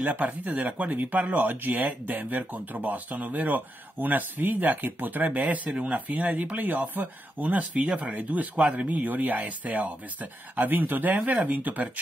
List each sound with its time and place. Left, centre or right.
0.0 s speech: right